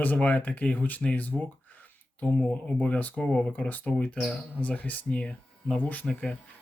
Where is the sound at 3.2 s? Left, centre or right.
Centre.